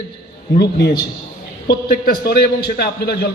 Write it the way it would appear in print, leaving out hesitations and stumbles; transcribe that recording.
রূপ নিয়েছে প্রত্যেকটা স্তরে, এবং সেটা আপনারা।